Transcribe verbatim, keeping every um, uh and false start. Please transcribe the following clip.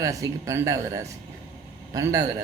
ராசிக்கு பன்னெண்டாவது ராசி பன்னெண்டாவது ராசி.